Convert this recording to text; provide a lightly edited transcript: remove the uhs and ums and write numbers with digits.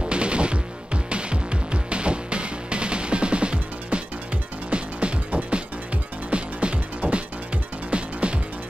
(no speech)